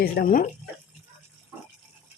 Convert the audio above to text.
చేద్దాము.